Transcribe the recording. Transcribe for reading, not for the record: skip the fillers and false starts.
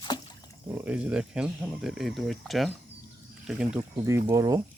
তো এই যে দেখেন আমাদের এই দোয়াইটটা, এটা কিন্তু খুবই বড়।